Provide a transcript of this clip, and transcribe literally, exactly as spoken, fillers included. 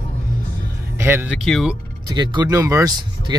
Ahead of the queue to get good numbers, to get.